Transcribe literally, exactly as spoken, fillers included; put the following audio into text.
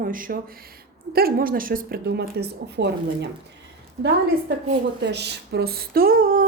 Що теж можна щось придумати з оформленням. Далі з такого теж простого.